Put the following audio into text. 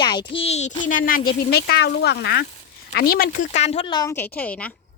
ญ่ที่นั่นๆยายพินไม่ก้าวล่วงนะ อันนี้มันคือการทดลองเฉยๆนะ